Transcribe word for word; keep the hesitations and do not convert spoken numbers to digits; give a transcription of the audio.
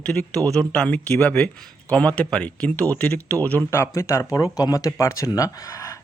অতিরিক্ত ওজনটা আমি কিভাবে কমাতে পারি, কিন্তু অতিরিক্ত ওজনটা আপনি তারপরেও কমাতে পারছেন না।